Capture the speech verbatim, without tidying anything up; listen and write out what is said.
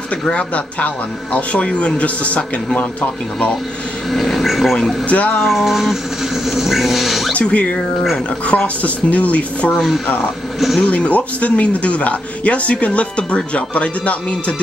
To grab that Talon. I'll show you in just a second what I'm talking about. And going down and to here and across this newly firm, uh, newly, whoops, didn't mean to do that. Yes, you can lift the bridge up, but I did not mean to do